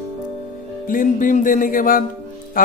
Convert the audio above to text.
Plinth beam देने के बाद।